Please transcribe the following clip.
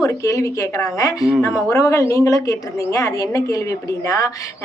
ஒரு கேள்வி கேட்குறாங்க. நம்ம உறவுகள் நீங்களும் கேட்டிருந்தீங்க. அது என்ன கேள்வி அப்படின்னா,